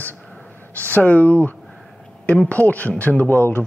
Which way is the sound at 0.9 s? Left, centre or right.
Left.